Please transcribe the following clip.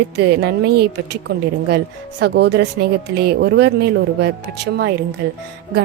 நன்மையை பற்றி கொண்டிருங்கள். சகோதர சிநேகத்திலே ஒருவர் மேல் ஒருவர் பட்சமாயிருங்கள்.